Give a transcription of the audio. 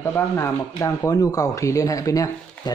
Các bác nào mà đang có nhu cầu thì liên hệ bên em. Để.